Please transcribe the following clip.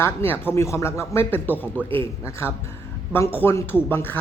รักเนี่ยพอมีความรักแล้วไม่เป็นตัวของตัวเองนะครับ บางคนถูกบังคับ